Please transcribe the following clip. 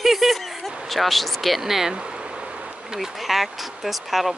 Josh is getting in. We packed this paddle.